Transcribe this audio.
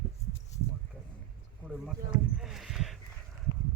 कुठे?